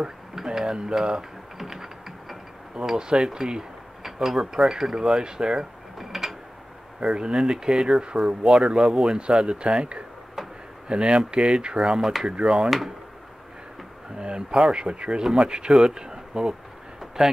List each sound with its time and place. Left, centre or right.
0.0 s a sound: centre
0.6 s speech: centre
1.6 s typing: centre
2.8 s speech: centre
3.2 s speech: centre
5.2 s speech: centre
5.9 s mechanisms: centre
7.0 s speech: right
7.4 s speech: centre
9.3 s speech: right
11.8 s speech: centre
14.1 s a sound: right
14.7 s speech: right
17.2 s speech: centre